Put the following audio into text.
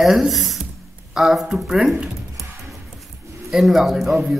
Else I have to print invalid, obviously.